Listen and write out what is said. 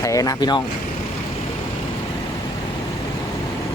นะพี่น้อง